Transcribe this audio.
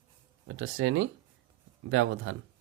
এটা শ্রেণী ব্যবধান।